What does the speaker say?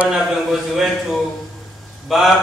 Na viongozi wetu Baba.